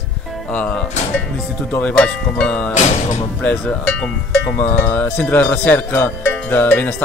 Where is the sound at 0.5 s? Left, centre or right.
Left.